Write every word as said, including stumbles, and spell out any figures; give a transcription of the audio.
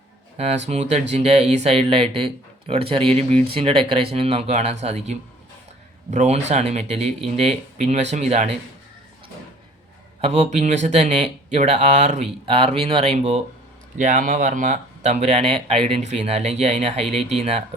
Smooth എഡ്ജിന്റെ ഈ സൈഡിലായിട്ട് ഇവിടെ ചെറിയൊരു ബീഡ്സിന്റെ ഡെക്കറേഷനും നമുക്ക് കാണാൻ സാധിക്കും. ബ്രോൺസ് ആണ് മെറ്റൽ. ഇതിന്റെ പിൻവശം ഇതാണ്. അപ്പോൾ പിൻവശത്ത് തന്നെ ഇവിടെ R V R V എന്ന് പറയുമ്പോൾ രാമവർമ്മ തമ്പുരാനെ ഐഡൻറ്റിഫൈ ചെയ്യുന്ന അല്ലെങ്കിൽ അതിനെ ഹൈലൈറ്റ് ചെയ്യുന്ന.